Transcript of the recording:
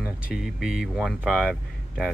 TB15-